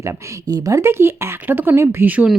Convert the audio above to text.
এবার দেখি একটা দোকানে ভীষণ।